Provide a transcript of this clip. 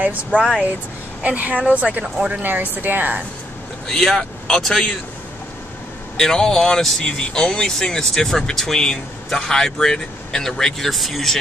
Rides, and handles like an ordinary sedan. Yeah, I'll tell you, in all honesty, the only thing that's different between the hybrid and the regular Fusion